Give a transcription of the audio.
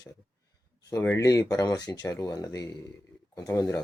So వెళ్ళి పరామర్శించారు అన్నది కొంతమంది.